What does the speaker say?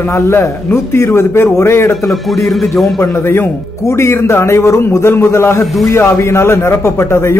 நாள்ல 120 பேர் ஒரே இடத்துல கூடியிருந்து ஜெபம் பண்ணதையும், கூடியிருந்த அனைவரும் முதல் முதலாக தூய ஆவியினால நிரப்பப்பட்டதையும்.